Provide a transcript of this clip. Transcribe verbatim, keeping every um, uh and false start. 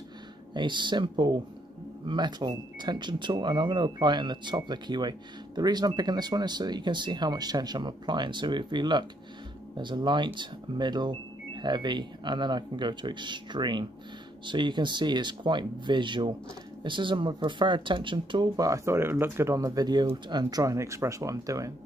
A simple metal tension tool, and I'm going to apply it in the top of the keyway. The reason I'm picking this one is so that you can see how much tension I'm applying. So if you look, there's a light, middle, heavy, and then I can go to extreme. So you can see it's quite visual. This isn't my preferred tension tool, but I thought it would look good on the video and try and express what I'm doing.